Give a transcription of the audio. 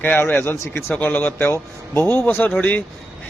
আৰু এজন চিকিৎসকৰ লগত তেওঁ বহু বছৰ ধৰি।